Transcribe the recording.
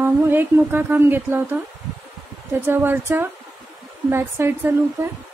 एक मुका खांब घेतला होता, त्याच्या वरच्या बॅक साईडचा लूप आहे.